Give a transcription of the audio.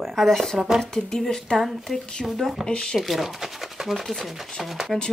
Adesso la parte divertente, chiudo e shakerò. Molto semplice. Non ci